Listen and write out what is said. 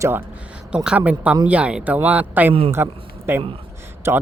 จอด ตรงข้ามเป็นปั๊มใหญ่ แต่ว่าเต็มครับเต็มจอด